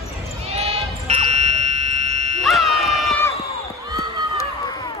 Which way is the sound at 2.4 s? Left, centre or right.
Centre.